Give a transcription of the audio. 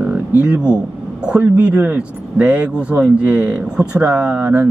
일부 콜비를 내고서 이제 호출하는.